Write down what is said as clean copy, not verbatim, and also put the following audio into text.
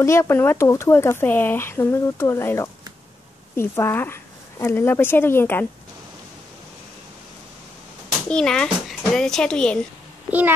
เรียกมันว่าตัวถ้วยกาแฟเราไม่รู้ตัวอะไรหรอก สีฟ้าอะไรเราไปแช่ตู้เย็นกัน นี่นะเราจะแช่ตู้เย็น นี่นะ